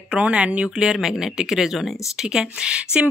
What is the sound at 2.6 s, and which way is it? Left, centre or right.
Speech, centre.